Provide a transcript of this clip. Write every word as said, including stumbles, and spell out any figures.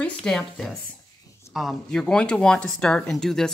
Pre-stamp this. Um, you're going to want to start and do this.